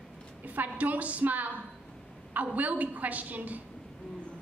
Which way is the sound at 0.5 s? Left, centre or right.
Right.